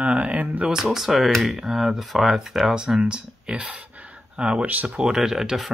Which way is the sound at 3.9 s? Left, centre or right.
Right.